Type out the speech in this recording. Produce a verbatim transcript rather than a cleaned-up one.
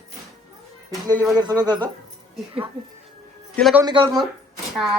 पिकलेली वगैरे सगळं कळतं. तिला काऊन नाही कळत मग? काय?